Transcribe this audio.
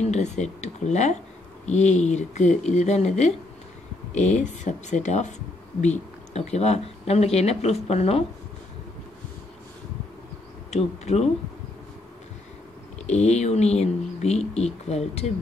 செட்டுக்குள்ளே ஏ இருக்குது. இதுதான் என்னது? ஏ subset of B. ஓகேவா? நம்மளுக்கு என்ன ப்ரூஃப் பண்ணணும்? To prove A union B equal to